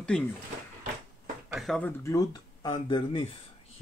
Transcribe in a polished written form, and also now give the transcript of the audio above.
Continue. I have it glued underneath.